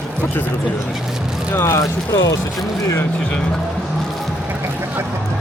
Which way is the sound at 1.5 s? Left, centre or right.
Left.